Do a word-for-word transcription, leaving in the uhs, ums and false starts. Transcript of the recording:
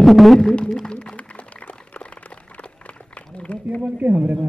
Please. हमरे।